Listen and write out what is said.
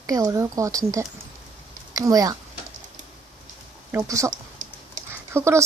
꽤 어려울 것 같은데. 뭐야. 이거 부숴. 흙으로.